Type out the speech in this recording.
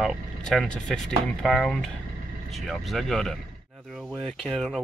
About 10 to 15 pound. Jobs are good. Now they're all working. I don't know.